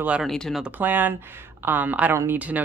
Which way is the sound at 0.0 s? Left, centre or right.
Centre.